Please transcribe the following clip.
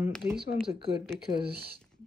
These ones are good because